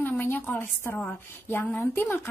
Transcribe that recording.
Namanya kolesterol yang nanti.